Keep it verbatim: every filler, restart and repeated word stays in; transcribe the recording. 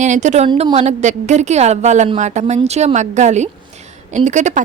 నేనైతే రెండు మనకు దగ్గరికి అవ్వాలన్నమాట, మంచిగా మగ్గాలి. ఎందుకంటే.